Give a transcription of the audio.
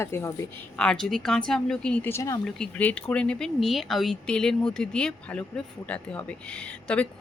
হবে। আর যদি কাঁচা আমলকি নিতে চান, আমলকি গ্রেট করে নেবেন, নিয়ে ওই তেলের মধ্যে দিয়ে ভালো করে ফোটাতে হবে। তবে।